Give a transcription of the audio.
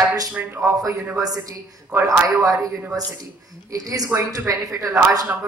Establishment of a university called IORA University. It is going to benefit a large number